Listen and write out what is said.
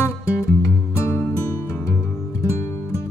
(no speech)